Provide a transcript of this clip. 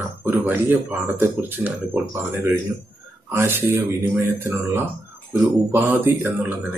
ഒരു വലിയ പാഠത്തെക്കുറിച്ച് ഞാനിപ്പോൾ പറഞ്ഞു കഴിഞ്ഞു. ആശയവിനിമയത്തിനുള്ള ഒരു ഉപാധി എന്നുള്ള നിലയ്ക്ക്.